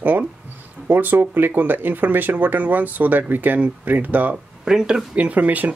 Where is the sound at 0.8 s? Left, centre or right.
Right.